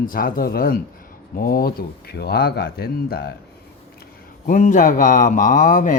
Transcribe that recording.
자들은 모두 교화가 된다. 군자가 마음에